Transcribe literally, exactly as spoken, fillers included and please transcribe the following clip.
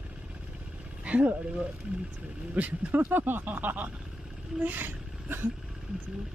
अरे।